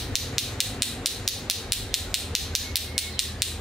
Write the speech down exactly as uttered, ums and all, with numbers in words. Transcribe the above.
(no speech)